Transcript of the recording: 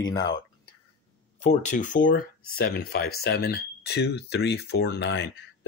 Out. 424-757-2349.